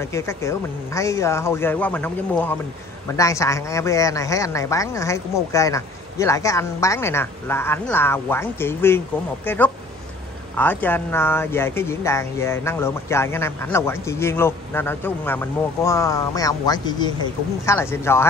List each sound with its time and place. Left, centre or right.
0.0 s speech: centre